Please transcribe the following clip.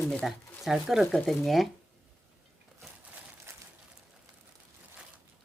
잘 끓었거든요.